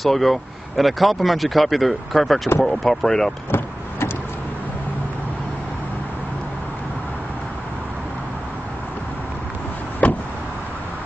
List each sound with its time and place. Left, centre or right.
0.0 s speech: centre
10.0 s vehicle: left